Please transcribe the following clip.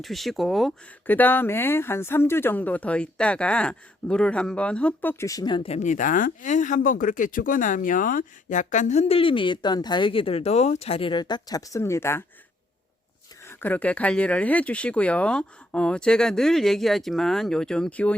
주시고 그 다음에 한 3주 정도 더 있다가 물을 한번 흠뻑 주시면 됩니다. 한번 그렇게 주고 나면 약간 흔들림이 있던 다육이들도 자리를 딱 잡습니다. 그렇게 관리를 해 주시고요. 제가 늘 얘기하지만 요즘 기온